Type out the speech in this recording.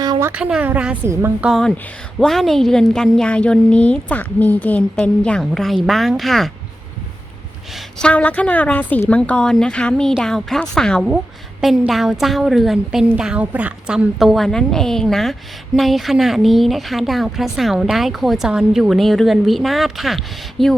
าวลัคนาราศีมังกร ว่าในเดือนกันยายนนี้จะมีเกณฑ์เป็นอย่างไรบ้างค่ะ ชาวลัคนาราศีมังกรนะคะ มีดาวพระเสาร์เป็นดาวเจ้าเรือน เป็นดาวประจำตัวนั่นเองนะ ในขณะนี้นะคะ ดาวพระเสาร์ได้โคจรอยู่ในเรือนวินาศค่ะ อยู่